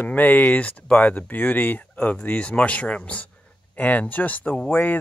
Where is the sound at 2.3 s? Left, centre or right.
Left.